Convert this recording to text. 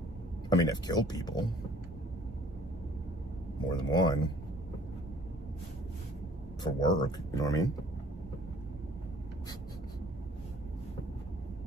I mean, I've killed people. More than one. For work, you know what I mean?